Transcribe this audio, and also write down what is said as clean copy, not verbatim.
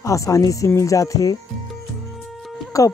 आसानी से मिल जाथे।